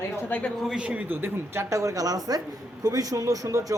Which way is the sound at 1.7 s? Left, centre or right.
Right.